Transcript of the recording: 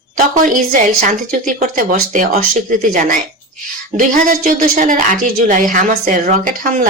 তখন ইসরায়েল শান্তি চুক্তি করতে বসতে অস্বীকৃতি জানায়। 2014 সালের 8 জুলাই হামাসের রকেট হামলা।